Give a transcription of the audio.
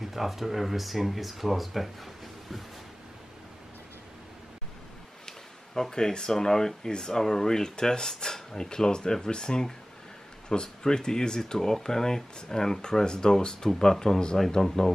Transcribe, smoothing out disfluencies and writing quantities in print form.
It after everything is closed back. Okay, so now is our real test. I closed everything. It was pretty easy to open it and press those two buttons. I don't know.